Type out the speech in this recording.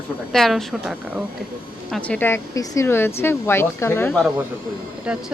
1300 টাকা। ওকে, আচ্ছা, এটা এক পিসই রয়েছে, হোয়াইট কালার। 12 বছর পর্যন্ত। এটা হচ্ছে।